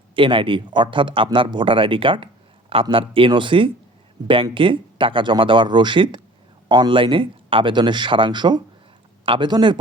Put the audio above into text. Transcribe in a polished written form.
NID অর্থাৎ আপনার voter ID card, আপনার এনওসি, ব্যাংকে টাকা জমা দেওয়ার রসিদ, অনলাইনে আবেদনের সারাংশ, আবেদনের।